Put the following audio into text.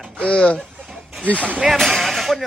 เออ แม่มันหาแต่คน